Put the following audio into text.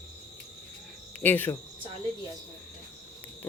এসো। চালে দিয়ে আসবো একটা।